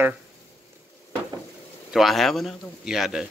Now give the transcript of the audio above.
Do I have another one? Yeah, I do.